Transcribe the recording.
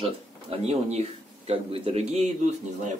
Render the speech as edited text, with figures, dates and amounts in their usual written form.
Они у них как бы дорогие идут, не знаю.